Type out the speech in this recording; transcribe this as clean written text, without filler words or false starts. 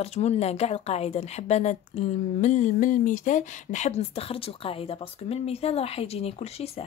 ترجموا لنا كاع القاعدة. نحب أنا من المثال نحب نستخرج القاعدة، parce que من المثال راح يجيني كل شيء سهل.